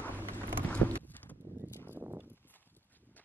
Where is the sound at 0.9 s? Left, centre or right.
Left.